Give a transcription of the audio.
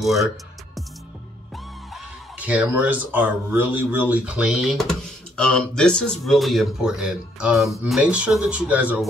Your cameras are really, really clean. This is really important. Make sure that you guys are